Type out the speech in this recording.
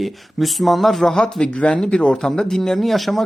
Müslümanlar rahat ve güvenli bir ortamda dinlerini yaşamak